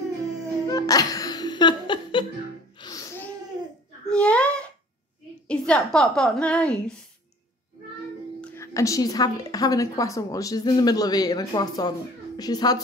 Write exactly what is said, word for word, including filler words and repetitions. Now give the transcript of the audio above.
Yeah? Is that bot bot nice? And she's have, having a croissant while she's in the middle of eating a croissant. She's had